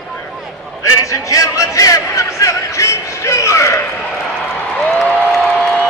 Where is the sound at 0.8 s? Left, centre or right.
Left.